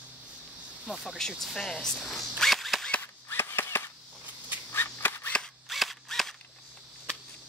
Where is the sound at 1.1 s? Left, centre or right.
Centre.